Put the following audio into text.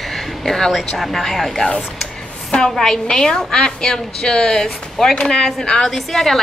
And I'll let y'all know how it goes. So right now I am just organizing all these. See, I got